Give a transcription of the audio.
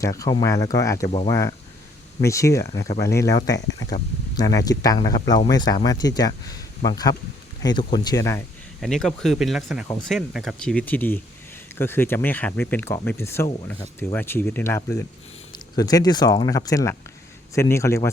จะเข้ามาแล้วก็อาจจะบอกว่า ไม่เชื่อนะครับ อันนี้แล้วแต่นะครับ นานาจิตตังนะครับ เราไม่สามารถที่จะบังคับให้ทุกคนเชื่อได้ อันนี้ก็คือเป็นลักษณะของเส้นนะครับชีวิตที่ดี ก็คือจะไม่ขาดไม่เป็นเกาะไม่เป็นโซ่นะครับ ถือว่าชีวิตได้ราบรื่น ส่วนเส้นที่2นะครับเส้นหลัก เส้นนี้เขาเรียกว่า